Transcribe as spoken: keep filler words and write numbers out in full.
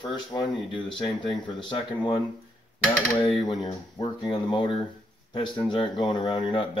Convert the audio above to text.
First one, you do the same thing for the second one. That way, when you're working on the motor, pistons aren't going around, you're not